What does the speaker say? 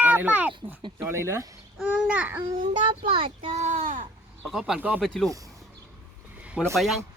อะไรลูก จะเอาอะไรนะ ได้ปัดอ่ะ เอาข้าวปั่นก็เอาไปสิลูก หมดเอาไปยัง